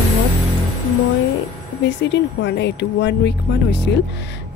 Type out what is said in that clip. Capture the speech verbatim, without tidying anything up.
মই বেছি দিন হোৱা নাই, এইটো ওৱান উইকমান হৈছিল।